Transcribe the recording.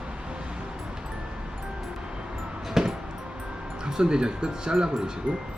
합선되지 않게 끝 잘라버리시고.